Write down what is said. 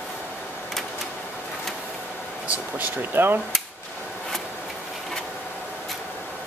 So push straight down.